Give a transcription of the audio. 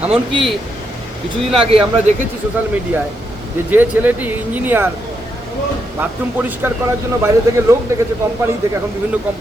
এমনকি কিছুদিন আগে আমরা দেখেছি সোশ্যাল মিডিয়ায় যে যে ছেলেটি ইঞ্জিনিয়ার, বাথরুম পরিষ্কার করার জন্য বাইরে থেকে লোক ডেকেছে কোম্পানি থেকে, এখন বিভিন্ন।